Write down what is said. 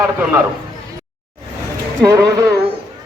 ఆడుతున్నారు. ఈరోజు.